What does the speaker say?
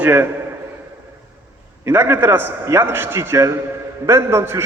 I nagle teraz Jan Chrzciciel, będąc już